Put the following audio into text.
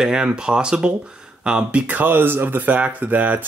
Fan possible because of the fact that